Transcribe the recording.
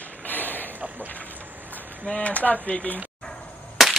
Up. Man, stop faking.